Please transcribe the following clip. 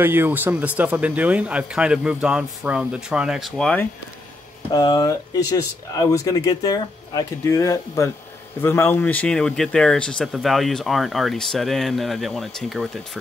You some of the stuff I've been doing. I've kind of moved on from the TronXY. It's just I was going to get there. I could do that, but if it was my own machine, it would get there. It's just that the values aren't already set in, and I didn't want to tinker with it for